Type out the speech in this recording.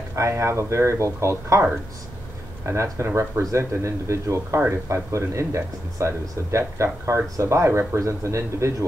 I have a variable called cards, and that's going to represent an individual card if I put an index inside of it. So deck.card sub I represents an individual.